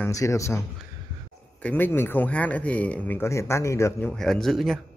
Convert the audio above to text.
Setup xong. Cái mic mình không hát nữa thì mình có thể tắt đi được, nhưng phải ấn giữ nhá.